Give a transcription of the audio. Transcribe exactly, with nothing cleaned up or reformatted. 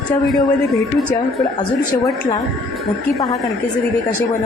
च्या व्हिडिओमध्ये भेटूच्या, पण अजून शेवटला नक्की पहा कणकेचे दिवे कसे बनव.